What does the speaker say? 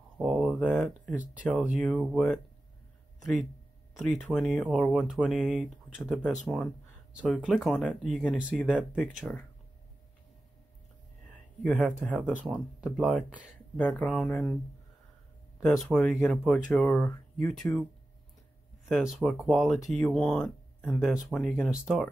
All of that, it tells you what 320 or 128, which is the best one. So you click on it, you're going to see that picture. You have to have this one, the black background, and that's where you're going to put your YouTube. That's what quality you want, and that's when you're going to start.